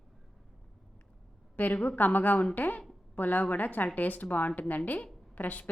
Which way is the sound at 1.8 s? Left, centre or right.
Left.